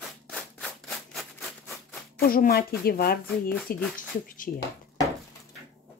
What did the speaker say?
O jumătate de varză este deci suficient.